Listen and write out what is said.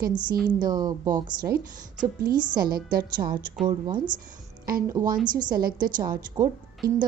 Can see in the box, right? So please select that charge code once, and once you select the charge code, in the